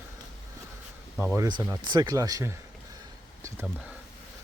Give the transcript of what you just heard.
Mała rysa na C-klasie, czy tam.